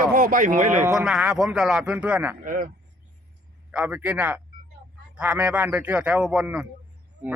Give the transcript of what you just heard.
จ้าพ่อใบหวยเลย คนมาหาผมตลอดเพื่อนๆอ่ะ เออ เอาไปกินอ่ะ พาแม่บ้านไปเที่ยวแถวอุบลนู่น